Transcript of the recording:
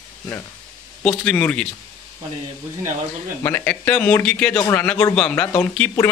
না, প্রস্তুতি মুরগির। মানে বুঝিনি, আবার বলবেন? মানে একটা মুরগিকে যখন রান্না করবো আমরা, তখন কি পরিমাণ।